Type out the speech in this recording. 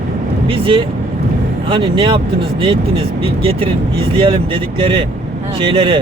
Bizi hani ne yaptınız, ne ettiniz, bir getirin izleyelim dedikleri şeyleri.